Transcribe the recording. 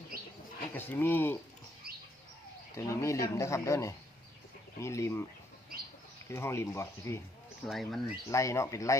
มันก็สิมี ตัวนี้มีริมนะครับเด้อนี่ มีริม คือห้องริมบ่พี่ ไหล่มัน ไหล่เนาะ เป็นไหล